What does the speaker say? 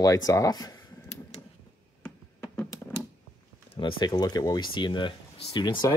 Lights off. And let's take a look at what we see in the student side.